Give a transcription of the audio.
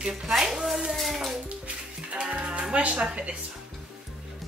Your plate. And where should I put this one?